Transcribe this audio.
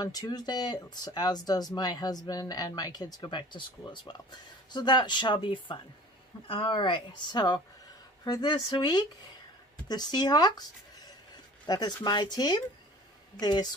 Tuesday, as does my husband, and my kids go back to school as well. So that shall be fun. All right, so for this week, the Seahawks, that is my team. They